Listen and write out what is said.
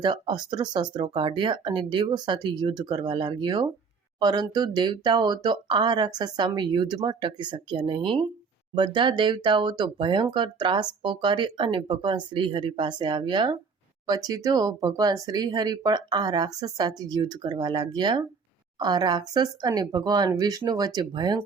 બધા અસ્ત્રો શસ્ત્રો કાઢ્યા અને દેવો સાથે યુદ્ધ કરવા લાગ્યો. પરંતુ દેવતાઓ તો આ રાક્ષસ સામે યુદ્ધમાં ટકી શક્યા નહીં. બધા દેવતાઓ તો ભયંકર ત્રાસ પોકારી અને ભગવાન શ્રીહરિ પાસે આવ્યા. પછી તો ભગવાન શ્રીહરિ પણ આ રાક્ષસ સાથે યુદ્ધ કરવા લાગ્યા. આ રાક્ષસ અને ભગવાન વિષ્ણુ વચ્ચે ભયંકર